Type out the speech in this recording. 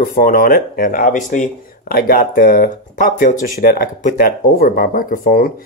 Microphone on it, and obviously I got the pop filter so that I could put that over my microphone.